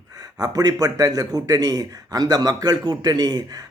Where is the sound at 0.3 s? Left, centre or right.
Right.